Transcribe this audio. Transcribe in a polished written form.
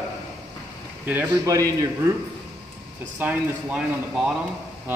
Get everybody in your group to sign this line on the bottom.